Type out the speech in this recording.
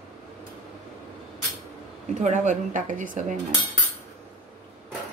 थोडा वरून टाकायची सवय मला.